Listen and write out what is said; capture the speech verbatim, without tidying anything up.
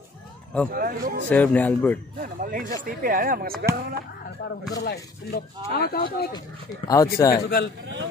Oh, serve ni Albert. Namalhin sa Steve, ah, mga sugal na. Parang sugal lang. Pundok. Out, out, out. Outside. Sugal.